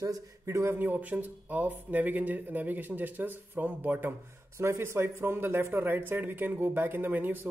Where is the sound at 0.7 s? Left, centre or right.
Right.